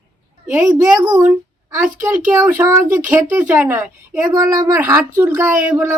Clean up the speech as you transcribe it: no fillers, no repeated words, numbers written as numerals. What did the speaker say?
এই বেগুন আজকাল কেউ সহজে খেতে চায় না। এ বলে আমার হাত চুলকায়, এ বলে।